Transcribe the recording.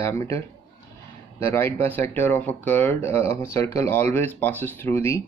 Diameter. The right bisector of a curved of a circle always passes through the